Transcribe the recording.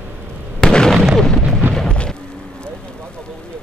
(no speech)